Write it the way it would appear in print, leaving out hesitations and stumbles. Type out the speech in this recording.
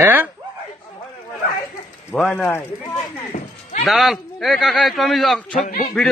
হ্যাঁ, ভয় নাই। দাঁড়ান, এই কাকা একটু আমি ভিডিও।